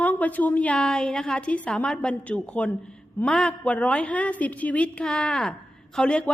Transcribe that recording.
ห้องประชุมใหญ่นะคะ ที่สามารถบรรจุคนมากกว่า 150 ชีวิตค่ะ เขาเรียกว่า